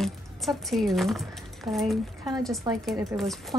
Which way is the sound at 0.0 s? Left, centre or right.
Centre.